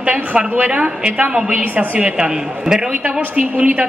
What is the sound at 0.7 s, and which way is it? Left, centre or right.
Speech, right.